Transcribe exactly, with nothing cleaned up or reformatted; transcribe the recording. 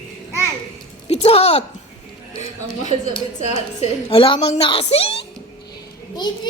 Tan. Pizza Hut. Ang mahal sa Pizza Hut, Sel. Alamang nasi. Hindi.